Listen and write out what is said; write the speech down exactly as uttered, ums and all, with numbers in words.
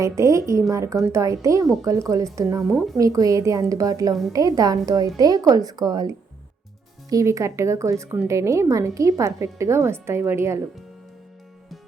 అయితే ఈ మరకంతో అయితే ముక్కలు కొలుస్తున్నాము. మీకు ఏది అందుబాటులో ఉంటే దాంతో అయితే కొలుసుకోవాలి. ఇవి కరెక్ట్గా కొలుసుకుంటేనే మనకి పర్ఫెక్ట్గా వస్తాయి వడియాలు.